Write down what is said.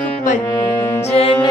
Bhanjan.